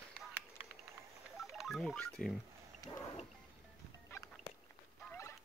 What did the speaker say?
No i w Steam.